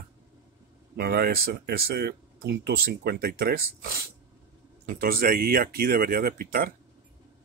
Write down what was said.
¿Verdad? Ese punto 53. Entonces de ahí aquí debería de pitar.